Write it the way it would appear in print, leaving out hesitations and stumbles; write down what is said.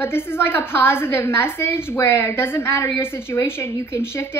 But this is like a positive message where it doesn't matter your situation, you can shift it.